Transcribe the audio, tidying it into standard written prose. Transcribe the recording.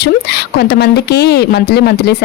కొంతమందికి monthly monthly.